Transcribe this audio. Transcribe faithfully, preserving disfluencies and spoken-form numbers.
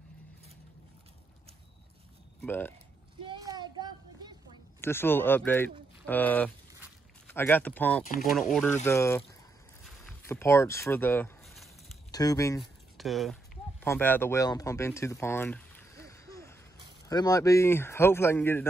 But just a little update. Uh, I got the pump. I'm going to order the, the parts for the tubing to pump out of the well and pump into the pond. It might be, hopefully I can get it done.